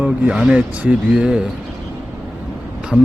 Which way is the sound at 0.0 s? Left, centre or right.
Centre.